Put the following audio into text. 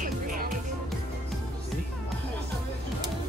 See?